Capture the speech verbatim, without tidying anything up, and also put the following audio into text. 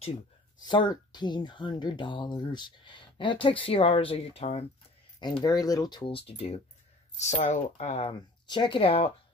To thirteen hundred dollars. And it takes a few hours of your time and very little tools to do. So, um, check it out.